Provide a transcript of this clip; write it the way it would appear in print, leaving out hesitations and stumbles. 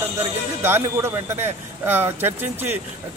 జరిగింది. దాన్ని కూడా వెంటనే చర్చించి.